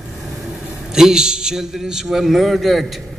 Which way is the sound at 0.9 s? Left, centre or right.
Centre.